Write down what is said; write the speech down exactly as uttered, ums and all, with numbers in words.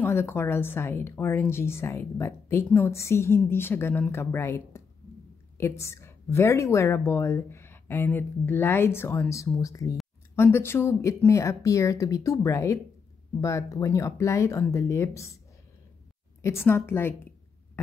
On the coral side, orangey side. But take note, see, hindi siya ganon ka-bright. It's very wearable and it glides on smoothly. On the tube, it may appear to be too bright, but when you apply it on the lips, it's not like